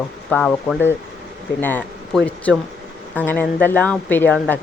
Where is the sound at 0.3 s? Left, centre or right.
Centre.